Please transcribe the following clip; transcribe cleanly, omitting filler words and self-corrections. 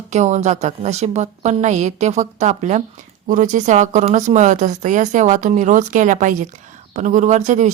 शक्य होऊन जातात. नशिबात पण नाही आहे, ते फक्त आपल्या गुरुची सेवा करूनच मिळत असतं. या सेवा तुम्ही रोज केल्या पाहिजेत, पण गुरुवारच्या दिवशी.